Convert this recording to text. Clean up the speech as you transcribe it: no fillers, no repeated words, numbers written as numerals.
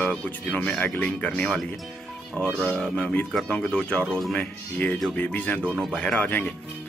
कुछ दिनों में एग लेइंग करने वाली है और मैं उम्मीद करता हूँ कि 2-4 रोज़ में ये जो बेबीज़ हैं दोनों बाहर आ जाएंगे।